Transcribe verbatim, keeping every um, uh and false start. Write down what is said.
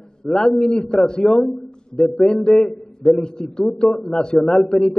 La administración depende del Instituto Nacional Penitenciario.